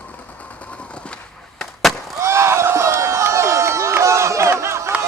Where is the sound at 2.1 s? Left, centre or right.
Right.